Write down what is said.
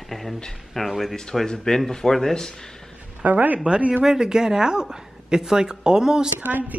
And I don't know where these toys have been before this. All right, buddy, you ready to get out? It's like almost time to